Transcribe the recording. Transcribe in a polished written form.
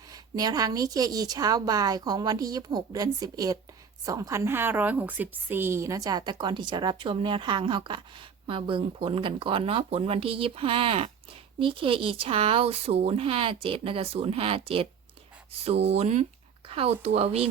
แนวทางนิเคอีเช้าบ่ายของวันที่ 26 เดือน 11 2564นะจ๊ะแต่ก่อนที่จะรับชมแนวทางเฮากะมาเบิ่งผลกันก่อนเนาะผลวันที่ 25 นิเคอีเช้า 057นะจ๊ะ057 0 เข้าตัววิ่ง